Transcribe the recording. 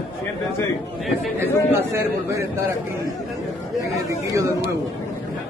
Siéntense. Es un placer volver a estar aquí en el Enriquillo de nuevo.